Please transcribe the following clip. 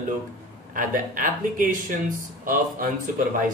Look at the applications of unsupervised.